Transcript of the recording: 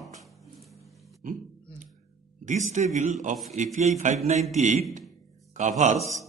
This table of API 598 covers